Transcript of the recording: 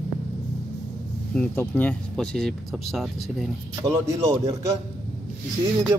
Ini topnya, posisi top 1 sudah ini. Kalau di loader kah? Di sini dia.